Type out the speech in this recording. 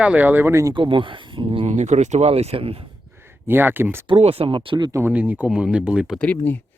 Але вони нікому не користувалися ніяким спросом, абсолютно вони нікому не були потрібні.